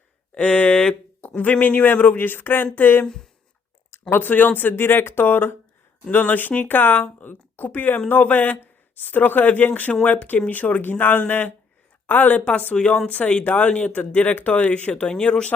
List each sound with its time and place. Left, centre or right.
0.3 s speech: left
1.4 s speech: left
4.1 s speech: left
12.7 s speech: centre